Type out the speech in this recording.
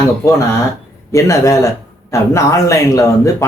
அங்கே போனால் என்ன வேலை அப்படின்னா, ஆன்லைனில் வந்து.